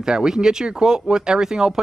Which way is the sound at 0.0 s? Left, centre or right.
Centre.